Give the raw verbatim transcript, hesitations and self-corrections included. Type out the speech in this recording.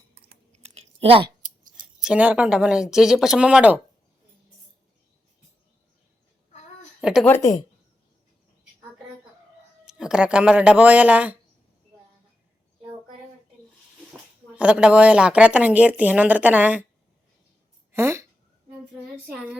ಈಗ ಶನಿವಾರ double G ಪಶಮ್ಮ ಮಾಡು. ಎಟ್ಟಕ್ಕೆ ಬರ್ತಿ? ಅಕ್ರಕ ಮತ್ತೆ ಡಬ್ಬ ಒಯ್ಯಲ್ಲ? ಅದಕ್ಕೆ ಡಬ್ಬ ಒಯ್ಯಲ್ಲ. ಅಕ್ರ ತನ ಹಂಗೆ ಇರ್ತಿ ಹನ್ನೊಂದರ ತನ. ಹಾಂ. ನಮ್ಮ ಫ್ರೆಂಡ್ಸ್.